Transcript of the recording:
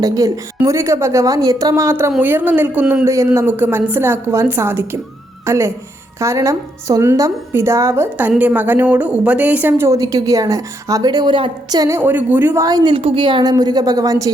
ഉണ്ടെങ്കിൽ മുരുക ഭഗവാൻ എത്രമാത്രം ഉയർന്നു നിൽക്കുന്നുണ്ട് എന്ന് നമുക്ക് മനസ്സിലാക്കുവാൻ സാധിക്കും, അല്ലേ? കാരണം സ്വന്തം പിതാവ് തന്റെ മകനോട് ഉപദേശം ചോദിക്കുകയാണ്. അവിടെ ഒരു അച്ഛന് ഒരു ഗുരുവായി നിൽക്കുകയാണ് മുരുക ഭഗവാൻ.